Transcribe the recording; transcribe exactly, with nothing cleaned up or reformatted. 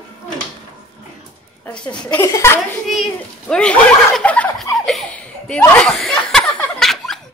Let's just. Where's the? Where?